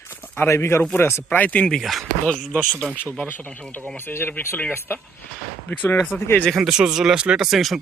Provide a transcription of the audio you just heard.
2.5 বিঘার উপরে আছে, প্রায় 3 বিঘা, 10 শতাংশ 12 শতাংশের মতো কম আছে। এই যে ব্রিক্সলিং রাস্তা, ব্রিক্সলিং রাস্তা থেকে এই যেখান থেকে সোজা চলে আসলো, এটা স্যাংশন।